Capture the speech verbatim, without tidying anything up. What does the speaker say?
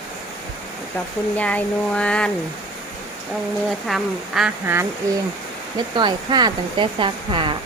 กับคุณยายนวล ลงมือทำอาหารเองไม่ต่อยข้าตั้งแต่ซักผ้า